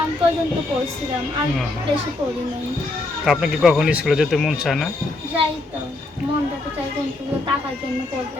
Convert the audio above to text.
পর্যন্ত পড়ছিলাম, আর বেশি পড়ি নাই। তা আপনি কি কখন স্কুলে যেতে মন চায় না? যাই তো, মনটা তো চাই, কিন্তু টাকার জন্য পড়তে।